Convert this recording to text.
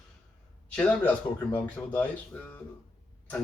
Şeyden biraz korkuyorum ben bu kitaba dair. Hani